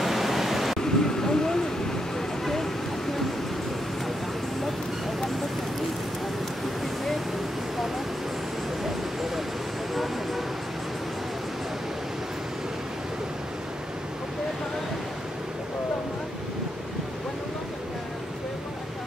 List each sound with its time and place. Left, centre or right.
0.0 s pink noise: centre
0.7 s a sound: centre
2.1 s vehicle: centre